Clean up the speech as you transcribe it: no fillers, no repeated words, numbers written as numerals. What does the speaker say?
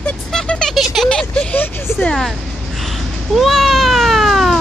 What is that? Wow!